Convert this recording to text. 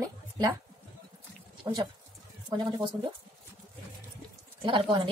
ఇలా కొంచెం కొంచెం కొంచెం పోసుకుంటూ ఇలా కలుపుకోవాలండి.